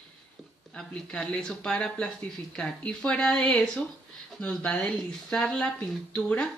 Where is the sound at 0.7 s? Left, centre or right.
Centre.